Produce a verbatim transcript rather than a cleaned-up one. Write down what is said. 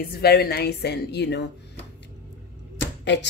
It's very nice and you know.